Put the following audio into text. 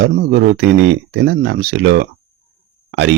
ধর্মগুরু তিনি, তেনার নাম ছিল।